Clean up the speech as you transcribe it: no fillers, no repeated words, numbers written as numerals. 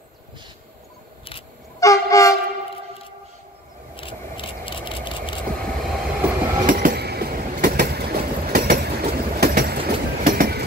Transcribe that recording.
(no speech)